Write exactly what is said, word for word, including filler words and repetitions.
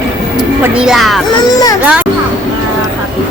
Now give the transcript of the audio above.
วานิลาค่ะแล้ว